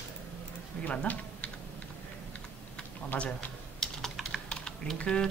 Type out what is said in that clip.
여기 맞나? 아, 맞아요. 링크.